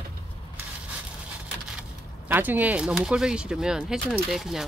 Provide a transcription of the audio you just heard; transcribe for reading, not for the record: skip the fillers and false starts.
나중에 너무 꼴보기 싫으면 해주는데 그냥.